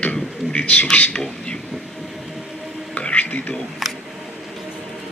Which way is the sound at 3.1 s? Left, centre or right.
Left.